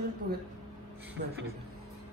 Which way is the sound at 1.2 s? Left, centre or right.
Right.